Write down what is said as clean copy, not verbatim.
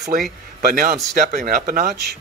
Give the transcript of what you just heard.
But now I'm stepping it up a notch.